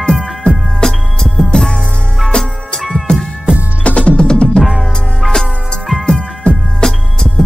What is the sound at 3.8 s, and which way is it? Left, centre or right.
Music, left.